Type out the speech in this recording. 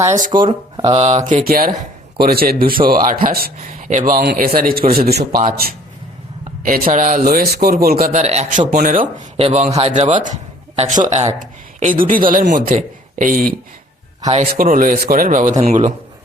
High score KKR করেছে 228 এবং SRH করেছে 205। এছাড়া লোয়েস্ট স্কোর কলকাতার 115 এবং হায়দ্রাবাদ 101। এই দুটি দলের মধ্যে এই হাই স্কোর ও লো স্কোরের ব্যবধানগুলো।